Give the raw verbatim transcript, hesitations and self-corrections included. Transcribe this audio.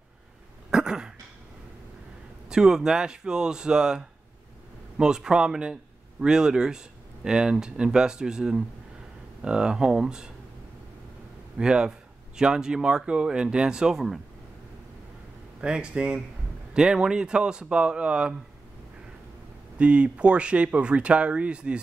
Two of Nashville's uh, most prominent realtors and investors in uh, homes. We have John Giamarco and Dan Silverman. Thanks, Dean. Dan, why don't you tell us about uh, the poor shape of retirees these